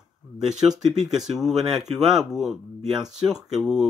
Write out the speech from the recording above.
Des choses typiques que si vous venez à Cuba, vous, bien sûr que vous